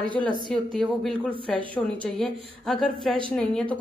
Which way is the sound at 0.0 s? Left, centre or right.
Centre.